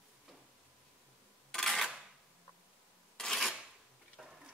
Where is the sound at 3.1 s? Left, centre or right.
Centre.